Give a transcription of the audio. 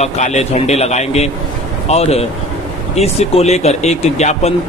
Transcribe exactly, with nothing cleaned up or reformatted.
काले झंडे लगाएंगे और इसको लेकर एक ज्ञापन।